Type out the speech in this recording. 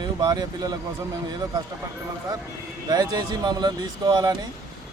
భార్య పిల్లల కోసం మేము ఏదో కష్టపడుతున్నాం సార్, దయచేసి మమ్మల్ని తీసుకోవాలని.